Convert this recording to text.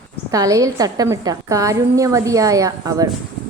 തലയിൽ തട്ടമിട്ട കാരുണ്യവതിയായ അവർ.